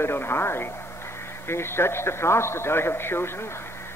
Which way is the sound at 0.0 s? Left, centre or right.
Left.